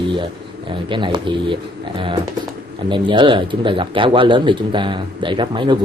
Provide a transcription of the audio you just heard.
Cái này thì anh em nhớ là chúng ta gặp cá quá lớn thì chúng ta để ráp máy nó.